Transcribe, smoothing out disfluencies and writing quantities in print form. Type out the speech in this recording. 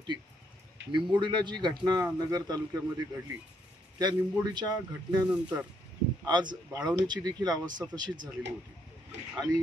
निंबोडीला जी घटना नगर तालुक्यामध्ये घडली, त्या निंबोडीच्या घटनेनंतर आज भाळवणीची देखील अवस्था तशीच झालेली होती आणि.